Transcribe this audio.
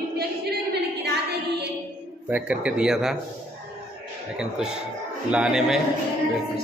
Pack करके दिया था, लेकिन कुछ लाने में।